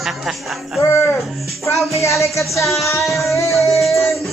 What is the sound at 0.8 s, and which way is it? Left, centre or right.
Speech, left.